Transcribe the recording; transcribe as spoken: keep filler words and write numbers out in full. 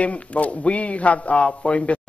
But we had our foreign business.